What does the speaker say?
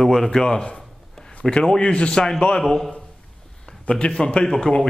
The Word of God. We can all use the same Bible, but different people come up with